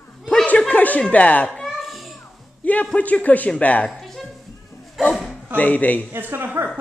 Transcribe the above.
Put your cushion back. Yeah, put your cushion back. Oh, baby. It's gonna hurt.